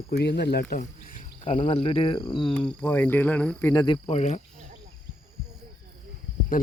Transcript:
കുഴിയൊന്നല്ല കേട്ടോ, കാരണം നല്ലൊരു പോയിന്റുകളാണ്. പിന്നെ അത് പുഴ.